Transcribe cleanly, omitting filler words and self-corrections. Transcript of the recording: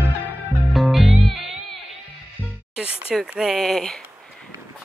Just took the